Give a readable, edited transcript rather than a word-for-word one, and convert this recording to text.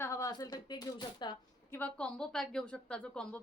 हवा असेल तर ते घेऊ शकता किंवा कॉम्बो पॅक घेऊ शकता, जो कॉम्बो.